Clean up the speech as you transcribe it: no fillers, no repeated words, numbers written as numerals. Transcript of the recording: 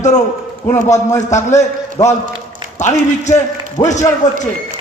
ভিতরেও কোনো বদমাইশ থাকলে দল তাড়িয়ে দিচ্ছে, বহিষ্কার করছে।